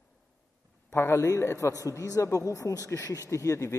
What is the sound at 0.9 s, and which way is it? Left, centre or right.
A man's voice, left.